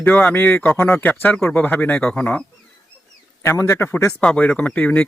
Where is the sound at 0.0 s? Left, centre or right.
Left.